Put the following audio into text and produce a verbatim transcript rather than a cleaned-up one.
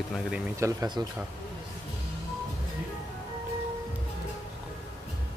इतना क्रीमी। चल फैसल खा।